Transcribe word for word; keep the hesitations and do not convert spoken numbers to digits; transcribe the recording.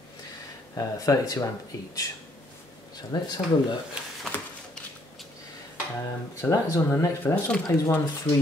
Uh, thirty-two amp each. So let's have a look. Um, so that is on the next page. That's on page one three.